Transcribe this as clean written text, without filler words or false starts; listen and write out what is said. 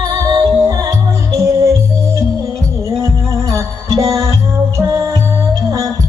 โอ้ยดินสิ้น ลา ดาวฟ้า